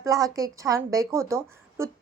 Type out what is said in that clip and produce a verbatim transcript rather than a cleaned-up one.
आपला हा केक छान बेक होतो. टूथ.